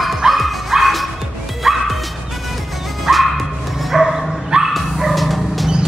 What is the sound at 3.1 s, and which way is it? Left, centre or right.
Dog, centre.